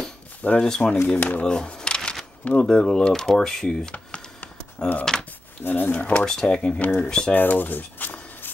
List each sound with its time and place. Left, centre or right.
0.6 s speech: centre
1.0 s speech: left; by 3.9 s centre
5.1 s speech: centre
5.6 s speech: left
6.2 s speech: centre
6.8 s speech: left
7.1 s speech: centre
7.3 s a sound: left